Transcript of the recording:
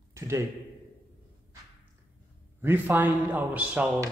Today, we find ourselves.